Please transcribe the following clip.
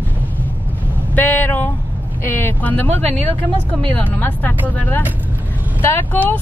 Pero cuando hemos venido, ¿qué hemos comido? Nomás tacos, ¿verdad? Tacos.